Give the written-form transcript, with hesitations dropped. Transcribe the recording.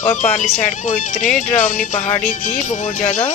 और पारली साइड को इतनी डरावनी पहाड़ी थी, बहुत ज़्यादा।